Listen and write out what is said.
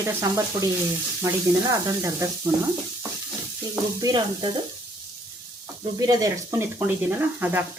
ಸಾಂಬಾರು ಪುಡಿ ಮಾಡಿದ್ದೀನಲ್ಲ, ಅದೊಂದು ಅರ್ಧ ಸ್ಪೂನು. ಈಗ ರುಬ್ಬಿರೋ ಅಂಥದ್ದು, ರುಬ್ಬಿರೋದು 2 ಸ್ಪೂನ್ ಎತ್ಕೊಂಡಿದ್ದೀನಲ್ಲ, ಅದು ಹಾಕ್ತಾ.